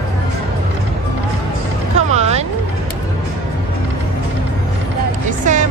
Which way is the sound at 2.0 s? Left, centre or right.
Right.